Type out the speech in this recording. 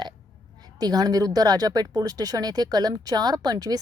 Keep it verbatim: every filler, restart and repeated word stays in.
तिघांविरुद्ध Rajapeth police station येथे कलम चार पंचवीस.